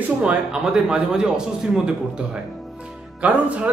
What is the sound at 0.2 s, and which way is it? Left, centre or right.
Speech, centre.